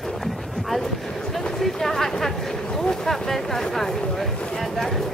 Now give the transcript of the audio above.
Also die Trittsicherheit hat sich so verbessert, sage ich euch. Ja, danke.